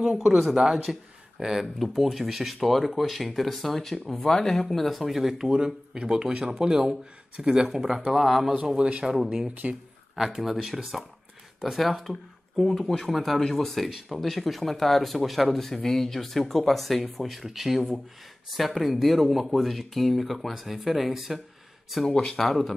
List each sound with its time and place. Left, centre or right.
0.9 s speech: centre
5.5 s speech: right
7.6 s speech: centre
8.7 s speech: right
9.1 s speech: centre
9.5 s speech: right
10.1 s speech: centre
22.0 s speech: centre